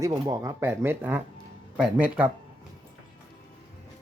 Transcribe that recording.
ที่ผมบอกครับ8 เมตรนะฮะ8 เมตรครับ